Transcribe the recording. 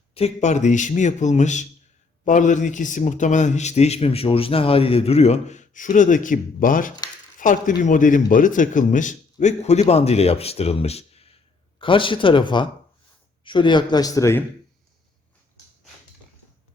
Tek bar değişimi yapılmış. Barların ikisi muhtemelen hiç değişmemiş, orijinal haliyle duruyor. Şuradaki bar farklı bir modelin barı takılmış ve koli bandı ile yapıştırılmış. Karşı tarafa şöyle yaklaştırayım.